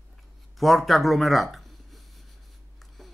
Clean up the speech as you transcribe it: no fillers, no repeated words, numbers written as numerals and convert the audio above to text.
Foarte aglomerat.